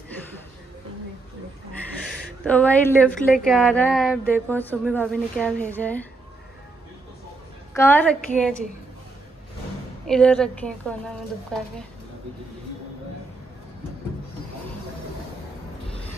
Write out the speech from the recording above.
तो भाई लिफ्ट लेके आ रहा है। देखो सुमी भाभी ने क्या भेजा है, कहाँ रखी है जी? इधर रखी है कोना में दुबका के।